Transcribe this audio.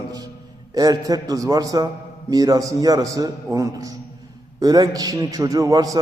Eğer tek kız varsa mirasın yarısı onundur. Ölen kişinin çocuğu varsa.